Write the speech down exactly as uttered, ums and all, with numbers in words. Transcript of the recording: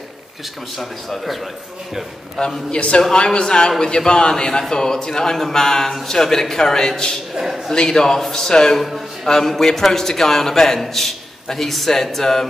Just come and stand this side, that's right. Go. Um, yeah, so I was out with Yabani and I thought, you know, I'm the man, show a bit of courage, lead off. So um, we approached a guy on a bench and he said, um,